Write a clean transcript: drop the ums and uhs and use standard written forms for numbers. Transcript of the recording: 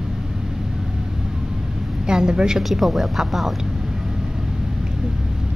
And the virtual keyboard will pop out.